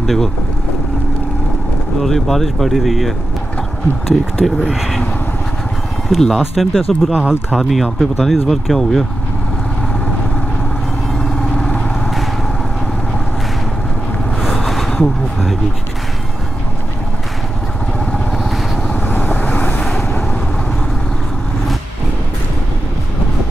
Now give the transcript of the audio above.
देखो, और ये बारिश बढ़ ही रही है। देखते हुए फिर लास्ट टाइम तो ऐसा बुरा हाल था नहीं यहाँ पे, पता नहीं इस बार क्या हो गया। ओ भाई।